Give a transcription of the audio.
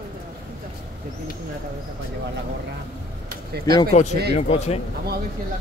Que tienes una cabeza para llevar la gorra. Viene un coche, viene un coche. Vamos a ver si es la.